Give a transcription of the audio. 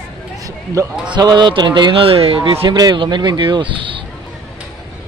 Sábado 31 de diciembre de 2022.